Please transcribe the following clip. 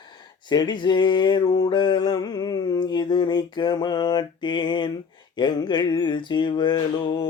செடிசேர் உடலம் இது நீக்க மாட்டேன் எங்கள் சிவலோ.